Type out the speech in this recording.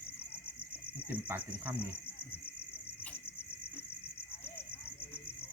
มันเต็มปากเต็มคำนี่